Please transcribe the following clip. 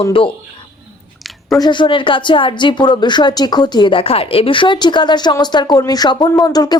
প্রশাসনের কাছে আর্জি পুরো বিষয়টি খতিয়ে দেখার। এ বিষয়ে ঠিকাদার সংস্থার কর্মী স্বপন মণ্ডলকে।